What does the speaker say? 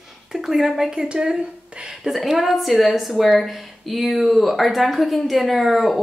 To clean up my kitchen. Does anyone else do this where you are done cooking dinner?